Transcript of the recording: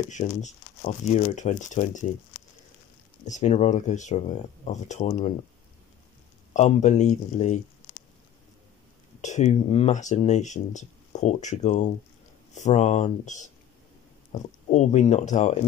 Predictions of Euro 2020. It's been a rollercoaster of a tournament. Unbelievably, two massive nations, Portugal, France, have all been knocked out.